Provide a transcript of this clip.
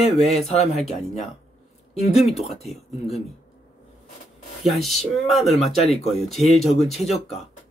왜 사람이 할 게 아니냐? 임금이 똑같아요. 임금이. 그게 한 10만 얼마짜리일 거예요. 제일 적은 최저가.